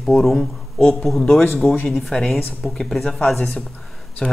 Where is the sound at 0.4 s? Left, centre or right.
Centre.